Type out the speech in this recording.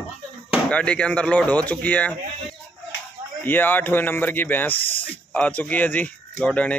गाड़ी के अंदर लोड हो चुकी है। ये 8वें नंबर की भैंस आ चुकी है जी लोड होने।